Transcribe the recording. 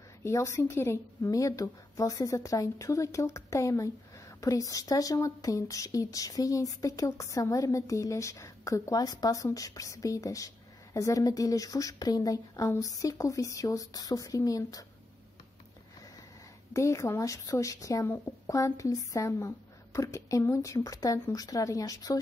E ao sentirem medo, vocês atraem tudo aquilo que temem. Por isso estejam atentos e desviem-se daquilo que são armadilhas que quase passam despercebidas. As armadilhas vos prendem a um ciclo vicioso de sofrimento. Digam às pessoas que amam o quanto lhes amam, porque é muito importante mostrarem às pessoas